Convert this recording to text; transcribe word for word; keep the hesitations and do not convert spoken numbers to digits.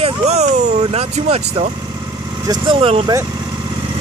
Whoa, not too much though. Just a little bit.